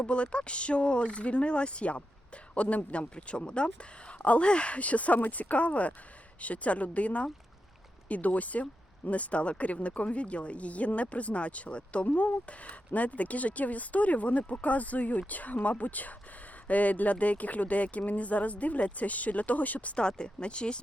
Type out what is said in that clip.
Зробили так, що звільнилась я. Одним днем причому, да? Але що саме цікаве, що ця людина і досі не стала керівником відділу, її не призначили. Тому, знаєте, такі життєві історії, вони показують, мабуть, для деяких людей, які мені зараз дивляться, що для того, щоб стати на чиєсь